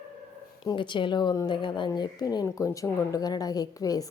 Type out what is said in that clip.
ఇంకా చేలో ఉంది కదా అని చెప్పి నేను కొంచెం గుండుగరడాకు ఎక్కువ.